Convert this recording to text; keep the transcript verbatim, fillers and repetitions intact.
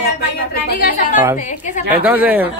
Diga esa parte, es que esa parte. Entonces,